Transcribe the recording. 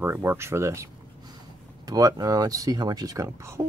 It works for this. But let's see how much it's going to pull.